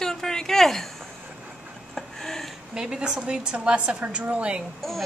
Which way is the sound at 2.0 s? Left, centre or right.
Centre.